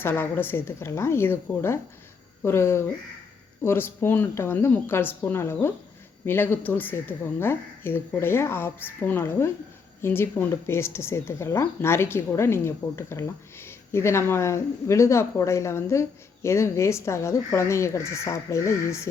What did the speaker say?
மசாலா கூட சேர்த்துக்கிறலாம். இது கூட ஒரு ஸ்பூன்கிட்ட வந்து 3/4 ஸ்பூன் அளவு மிளகுத்தூள் சேர்த்துக்கோங்க. இது கூடயே 1/2 ஸ்பூன் அளவு இஞ்சி பூண்டு பேஸ்ட்டு சேர்த்துக்கிறலாம். நறுக்கி கூட நீங்கள் போட்டுக்கிறலாம். இது நம்ம விழுதா போடையில் வந்து எதுவும் வேஸ்ட் ஆகாது. குழந்தைங்க கடிச்சு சாப்பிடையில ஈஸியாக.